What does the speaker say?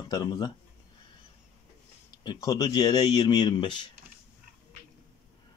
Anahtarımıza. Kodu CR2025.